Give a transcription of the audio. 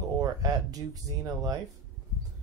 Or at Duke Xena Life.